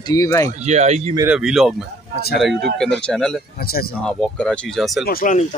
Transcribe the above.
TV भाई ये आएगी मेरे वीलॉग में। अच्छा। मेरा यूट्यूब के अंदर चैनल है। अच्छा। हाँ, वॉक कराची जासिल। मसला नहीं था।